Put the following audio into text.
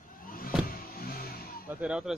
Lateral traseiro.